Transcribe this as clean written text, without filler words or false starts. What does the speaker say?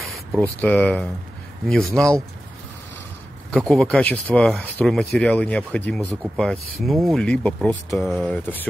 Просто не знал, какого качества стройматериалы необходимо закупать, ну, либо просто это все.